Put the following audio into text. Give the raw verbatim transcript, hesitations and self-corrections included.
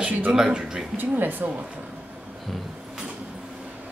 She don't like to drink. Drink lesser water. Mm.